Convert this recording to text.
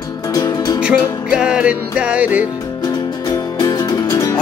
Trump got indicted.